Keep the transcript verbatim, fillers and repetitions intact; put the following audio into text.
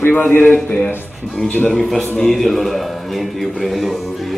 Prima di dire il test. Comincia a darmi fastidio, allora niente, io prendo, vado via.